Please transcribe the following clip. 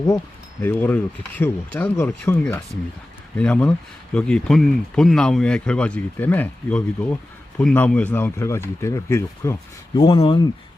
네, 요거를 이렇게 키우고 작은 거를 키우는 게 낫습니다. 왜냐하면 여기 본 나무의 결과지이기 때문에, 여기도 본 나무에서 나온 결과지이기 때문에 그게 좋고요. 요거는